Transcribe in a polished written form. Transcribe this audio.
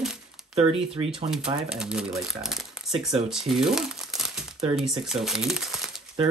33.25, I really like that. 602, 3608,